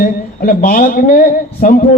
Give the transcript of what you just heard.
એટલે બાળકને સંપૂર્ણ.